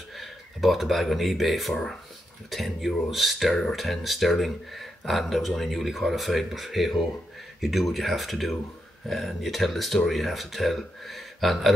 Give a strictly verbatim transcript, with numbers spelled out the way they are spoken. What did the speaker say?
I bought the bag on eBay for ten euros ster or ten sterling, and I was only newly qualified, but hey ho, you do what you have to do and you tell the story you have to tell. And I